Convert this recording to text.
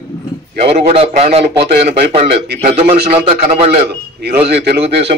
ఎవరు కూడా ప్రాణాలు పోతాయని భయపడలేదు. ఈ పెద్ద మనుషులంతా కనబడలేదు. ఈ రోజు ఈ తెలుగుదేశం.